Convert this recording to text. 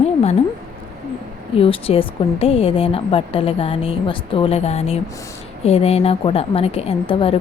మనం యూస్ చేసుకుంటే ఏదైనా బట్టలు కానీ వస్తువులు కానీ ఏదైనా కూడా మనకి ఎంతవరకు.